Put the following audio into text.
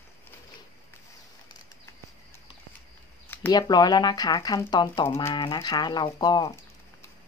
เรียบร้อยแล้วนะคะ ขั้นตอนต่อมานะคะ เราก็